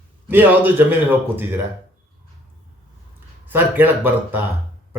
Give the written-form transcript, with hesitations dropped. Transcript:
ನೀವು ಯಾವುದು ಜಮೀನಲ್ಲಿ ಹೋಗಿ ಕೂತಿದ್ದೀರಾ ಸರ್, ಕೇಳಕ್ಕೆ ಬರುತ್ತಾ?